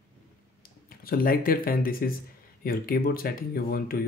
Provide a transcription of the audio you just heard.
So like that friend, this is your keyboard setting you want to